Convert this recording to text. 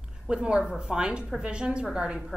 With more refined provisions regarding